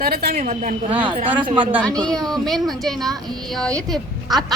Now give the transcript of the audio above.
तरच आम्ही मतदान करू, नाहीतर तरच मतदान. आणि मेन म्हणजे ना येथे.